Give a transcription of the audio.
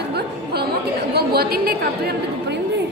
Gue kalau mau gue buatin deh kartu yang nanti gue print deh.